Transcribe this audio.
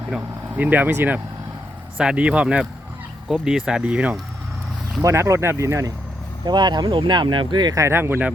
พี่น้องดินแบบนี้สินะครับ สาดดีพร้อมนะครับ กบดีสาดดีพี่น้อง บ่หนักรถนะครับดินแนวนี้แต่ว่าถ้ามันอมน้ำนะครับคือคล้ายๆทางบนนะครับ